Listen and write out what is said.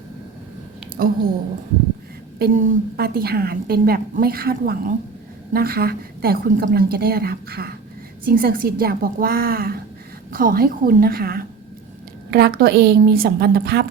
โอ้โห เป็นปาฏิหาริย์เป็นแบบไม่คาดหวังนะคะ แต่คุณกำลังจะได้รับค่ะ สิ่งศักดิ์สิทธิ์อยากบอกว่า ขอให้คุณนะคะ รักตัวเองมีสัมพันธภาพ